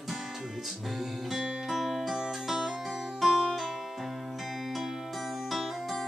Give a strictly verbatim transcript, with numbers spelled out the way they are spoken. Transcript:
To its knees.